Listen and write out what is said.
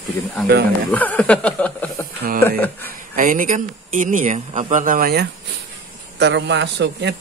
Bikin angkringan dulu. Oh, iya. Nah, ini kan ini ya, apa namanya? Termasuknya.